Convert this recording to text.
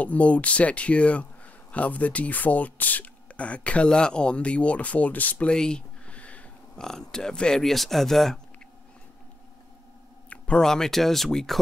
Mode set here, have the default color on the waterfall display and various other parameters. We